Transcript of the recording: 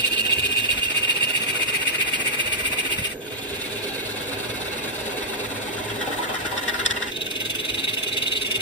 (no speech)